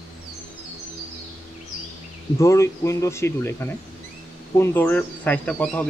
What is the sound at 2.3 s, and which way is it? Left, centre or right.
Speech, centre.